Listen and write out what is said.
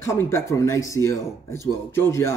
Coming back from an ACL as well. Georgiades